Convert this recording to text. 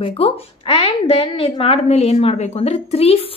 And then ಇದು ಮಾಡಿದ್ಮೇಲೆ ಏನು ಮಾಡಬೇಕು ಅಂದರೆ 3.